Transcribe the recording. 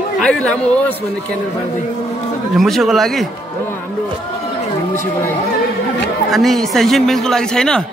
आयु लामो होस् भन्ने क्यान्डल बाल्दै। रिम्पोछेको लागि? हाम्रो रिम्पोछेको लागि। अनि सेन्सिङ बिङको लागि छैन?